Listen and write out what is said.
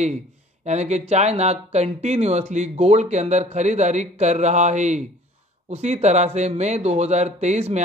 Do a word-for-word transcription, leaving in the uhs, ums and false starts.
यानी कि China continuously gold के अंदर खरीदारी कर रहा है। उसी तरह से मई दो हज़ार तेईस में।